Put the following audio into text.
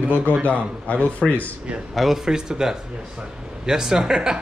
It will go down. I will freeze. Yes. I will freeze to death. Yes, sir. Yes, sir.